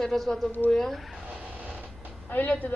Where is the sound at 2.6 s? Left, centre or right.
Left.